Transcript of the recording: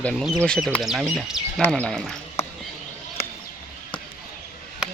উঠান, মঞ্জু ভাইয়ের সাথে উঠান, আমি না না না না না না।